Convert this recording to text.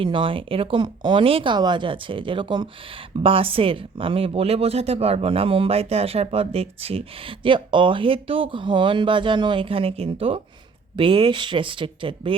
নয়, এরকম অনেক আওয়াজ আছে, যেরকম বাসের, আমি বলে বোঝাতে পারবো না, মুম্বাইতে আসার পর দেখছি যে অহেতুক হর্ন বাজানো এখানে কিন্তু বেশ রেস্ট্রিক্টেড।